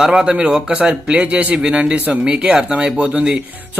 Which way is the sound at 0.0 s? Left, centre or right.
Centre.